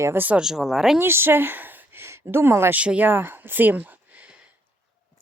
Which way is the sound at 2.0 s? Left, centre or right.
Right.